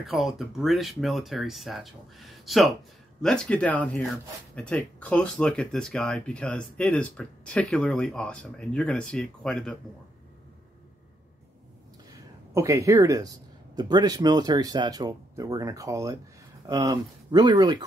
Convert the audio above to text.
Call it the British Military Satchel. So let's get down here and take a close look at this guy because it is particularly awesome and you're going to see it quite a bit more. Okay, here it is, the British Military Satchel that we're going to call it. Really, really